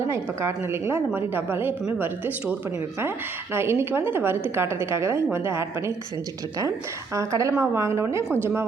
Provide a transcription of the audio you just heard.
நான் இப்போ காட்டினேன் இல்லைங்களா, அந்த மாதிரி டப்பாவில் எப்போவுமே வறுத்து ஸ்டோர் பண்ணி வைப்பேன். நான் இன்றைக்கி வந்து அதை வறுத்து காட்டுறதுக்காக தான் இங்கே வந்து ஆட் பண்ணி செஞ்சிட்ருக்கேன். கடலை மாவு வாங்கினோடனே கொஞ்சமாக.